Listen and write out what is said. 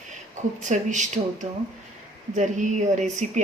खूप चविष्ट होतं. जर ही रेसिपी.